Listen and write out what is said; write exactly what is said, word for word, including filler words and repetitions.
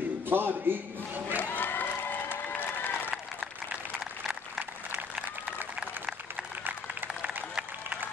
Todd Eaton.